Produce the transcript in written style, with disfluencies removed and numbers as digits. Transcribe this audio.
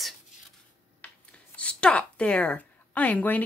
Stop there! I am going to